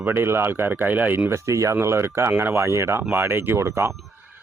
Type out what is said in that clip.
ഇവിടെയുള്ള ആൾക്കാർക്ക് അതിൽ ഇൻവെസ്റ്റ് ചെയ്യാന്നുള്ളവർക്ക് അങ്ങനെ വാങ്ങിയിടാം, വാടകയ്ക്ക് കൊടുക്കാം.